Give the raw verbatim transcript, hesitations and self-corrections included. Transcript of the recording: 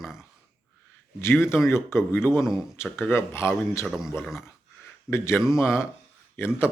జీవితం యొక్క విలువను చక్కగా భావించడం వలన, అంటే జన్మ ఎంత.